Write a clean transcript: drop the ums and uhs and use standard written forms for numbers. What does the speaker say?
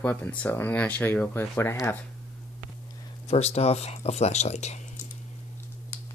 Weapons, so I'm going to show you real quick what I have. First off, a flashlight.